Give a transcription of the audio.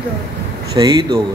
शहीद हो।